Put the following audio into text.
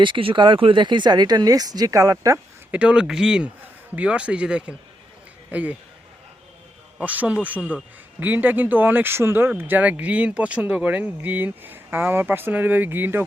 বেশ কিছু কালার খুলে দেখাইছি। আর এটা নেক্সট যে কালারটা, এটা হলো গ্রিন। ভিউয়ার্স, এই যে দেখেন, এই যে অসম্ভব সুন্দর গ্রিনটা কিন্তু অনেক সুন্দর। যারা গ্রিন পছন্দ করেন, গ্রিন আমার পার্সোনালিভাবে গ্রিনটাও।